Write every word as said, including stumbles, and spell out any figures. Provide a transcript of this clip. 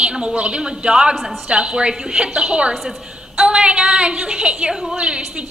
Animal world, even with dogs and stuff, where if you hit the horse, it's, oh my God, you hit your horse. Like,